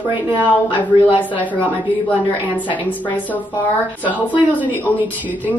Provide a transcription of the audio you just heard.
Right now. I've realized that I forgot my beauty blender and setting spray so far. So hopefully those are the only two things.